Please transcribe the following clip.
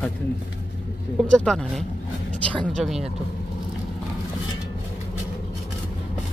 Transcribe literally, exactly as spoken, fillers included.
하여튼 꼼짝도 안 하네. 창정이네 또.